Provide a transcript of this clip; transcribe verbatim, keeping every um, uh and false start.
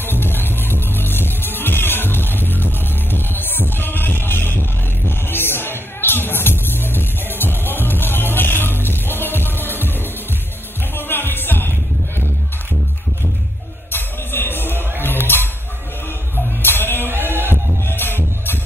One more round, each side. What is this?